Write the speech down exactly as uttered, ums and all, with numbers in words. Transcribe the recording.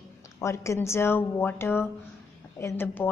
or conserve water in the body.